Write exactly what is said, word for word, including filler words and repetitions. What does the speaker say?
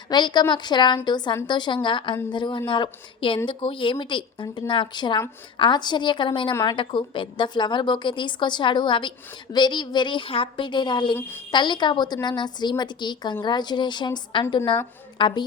Welcome అక్షర అంటూ సంతోషంగా అందరూ అన్నారు. ఎందుకు, ఏమిటి అంటున్న అక్షర ఆశ్చర్యకరమైన మాటకు పెద్ద ఫ్లవర్ బొకే తీసుకొచ్చాడు అభి. Very very happy day darling, తల్లి కాబోతున్న నా శ్రీమతికి కంగ్రాచులేషన్స్ అంటున్న అభి.